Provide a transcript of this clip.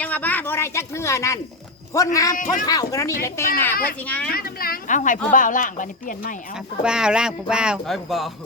จังว่าบ้าบ่ได้จักเทื่อนั่น คนงามคนเฒ่ากันนี่แหละแต่งหน้าเพื่อสิงาม เอาให้ผู้บ่าวล้างบัดนี้เปลี่ยนใหม่เอา อ่ะผู้บ่าวล่างผู้บ่าว ให้ผู้บ่าว